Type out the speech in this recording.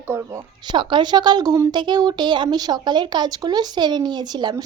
করব। সকাল সকাল ঘুম থেকে উঠে আমি সকালের কাজগুলো সেরে নিয়েছিলাম।